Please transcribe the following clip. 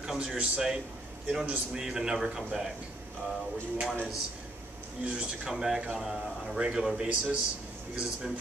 Comes to your site, they don't just leave and never come back. What you want is users to come back on a regular basis, because it's been